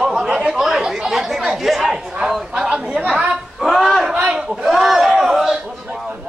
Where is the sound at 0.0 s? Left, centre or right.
Centre.